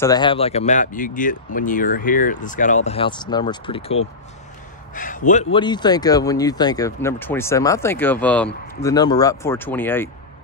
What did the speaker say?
So they have like a map you get when you're here that's got all the houses numbers. Pretty cool. What do you think of when you think of number 27? I think of the number right before 28.